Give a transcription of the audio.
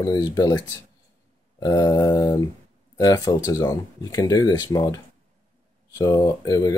One of these billet air filters on, you can do this mod. So here we go.